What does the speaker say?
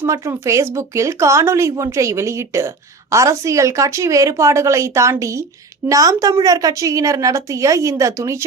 மற்றும் பேஸ்புக்கில் காணொலி ஒன்றை வெளியிட்டு அரசியல் கட்சி வேறுபாடுகளை தாண்டி நாம் தமிழர் கட்சியினர் நடத்திய இந்த துணிச்சல்.